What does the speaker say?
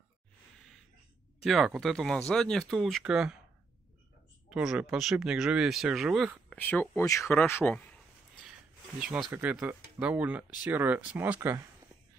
Так, вот это у нас задняя втулочка. Тоже подшипник живее всех живых. Все очень хорошо. Здесь у нас какая-то довольно серая смазка.